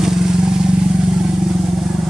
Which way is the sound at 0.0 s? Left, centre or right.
Centre.